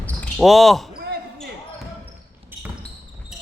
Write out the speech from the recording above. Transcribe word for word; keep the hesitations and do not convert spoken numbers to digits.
와.